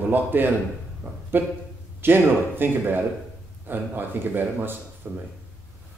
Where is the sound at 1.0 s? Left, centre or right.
Right.